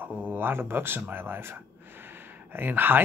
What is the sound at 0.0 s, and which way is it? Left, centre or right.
Speech, right.